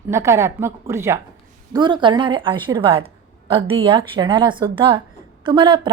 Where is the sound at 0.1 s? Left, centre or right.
Centre.